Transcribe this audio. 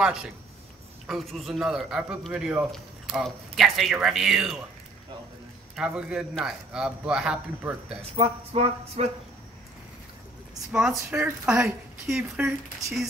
Watching. This was another epic video of Gas Station Review. Have a good night. But happy birthday. Sponsored by Keebler Cheese.